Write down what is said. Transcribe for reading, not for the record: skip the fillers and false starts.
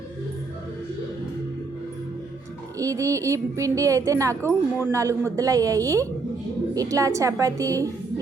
ఈ పిండి అయితే నాకు 3-4 ముద్దలు అయ్యాయి. ఇట్లా చపాతీ.